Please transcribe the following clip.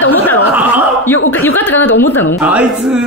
と思ったの？よかったかなと思ったの？あいつ。